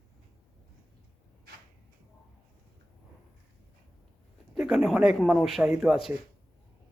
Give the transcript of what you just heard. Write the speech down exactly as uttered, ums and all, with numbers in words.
যেখানে অনেক মানুষ শায়িত আছে।